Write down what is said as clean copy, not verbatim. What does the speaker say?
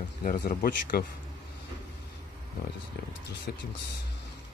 Для разработчиков. Давайте сделаем Extra Settings.